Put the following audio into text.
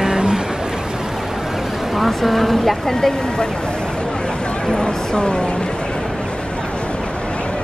Plaza del Sol.